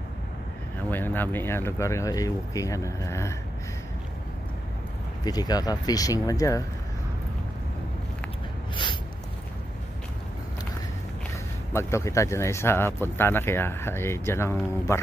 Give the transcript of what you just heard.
Amo yang nami nga lugar nga i-walkingan na. Pwede ka ka-fishing man dya. Magto kita dyan ay sa Fontana kaya ay dyan ang bar.